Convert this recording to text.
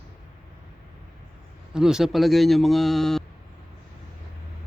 Ano sa palagay niyo, mga